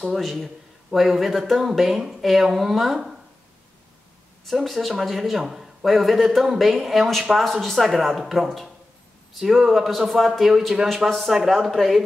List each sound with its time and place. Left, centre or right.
0.0 s speech: centre
4.5 s speech: centre